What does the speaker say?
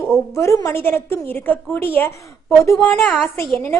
ஒவ்வொரு மனிதனுக்கும் இருக்கக்கூடிய பொதுவான ஆசை என்னன்னு.